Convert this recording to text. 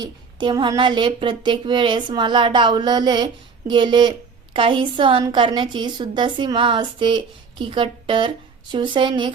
ते म्हणाले, प्रत्येक वेळेस मला डावलले गेले. काही सहन करण्याची सुद्धा सीमा असते की कट्टर शिवसैनिक.